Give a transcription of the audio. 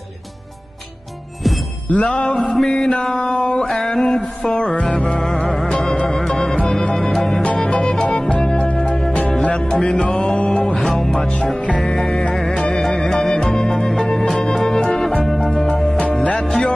Love me now and forever. Let me know how much you care. Let your